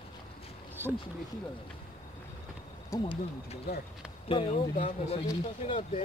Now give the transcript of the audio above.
Vamos subir aqui, galera. Vamos andando devagar? Que é onde a gente consegue ir.